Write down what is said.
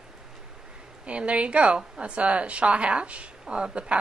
And there you go. That's a SHA hash of the